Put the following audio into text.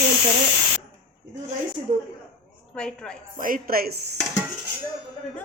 ಹೇಳ್ತಾರೆ. ಇದು ರೈಸ್, ಇದು white rice. White rice. ಇದು.